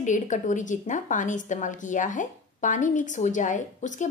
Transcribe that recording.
1.5 कटोरी जितना पानी इस्तेमाल किया है। पानी मिक्स हो जाए उसके।